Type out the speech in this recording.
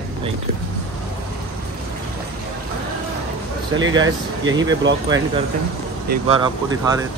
Thank you. चलिए guys, यहीं पे ब्लॉग को एंड करते हैं। एक बार आपको दिखा देते।